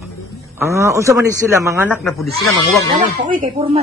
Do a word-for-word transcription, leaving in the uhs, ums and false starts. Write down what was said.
Ah, unsa man ni sila mga anak na pud sila manguwag na ni. Wala pa uy kay porma.